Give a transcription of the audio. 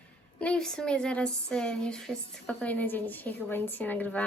No i w sumie zaraz już jest chyba kolejny dzień, dzisiaj chyba nic nie nagrywałam.